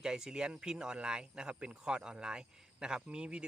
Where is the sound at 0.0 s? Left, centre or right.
Centre.